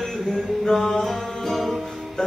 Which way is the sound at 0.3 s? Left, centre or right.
Centre.